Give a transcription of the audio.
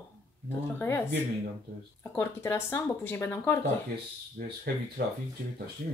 To trochę jest. Birmingham to jest. A korki teraz są? Bo później będą korki. Tak, jest heavy traffic 19 minut.